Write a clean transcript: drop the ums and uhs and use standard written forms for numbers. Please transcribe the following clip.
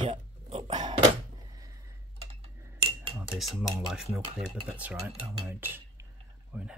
Yeah. Oh, there's some long life milk there, but that's right. I won't have.